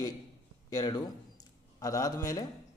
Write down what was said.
2, ಅದಾದಮೇಲೆ.